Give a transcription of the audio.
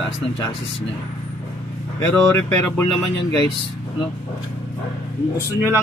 Taas ng chassis niya. Pero repairable naman yan guys, no? Kung gusto nyo lang.